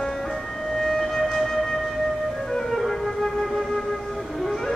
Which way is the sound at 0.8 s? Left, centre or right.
Centre.